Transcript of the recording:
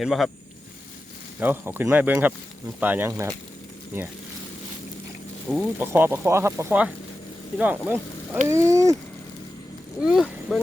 ห็นไหมครับ เดี๋ยวเอาขึ้นมาให้เบิ้งครับมันปลายังนะครับ เนี่ย อู้ปลาคอปลาคอครับปลาคอ พี่น้องเบิ้งเออ เออเบิ้ง